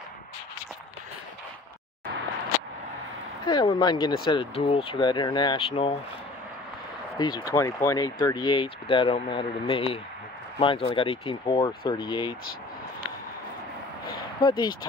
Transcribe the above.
Yeah, I wouldn't mind getting a set of duals for that International. These are 20.8 38s, but that don't matter to me. Mine's only got 18.4 38s. But these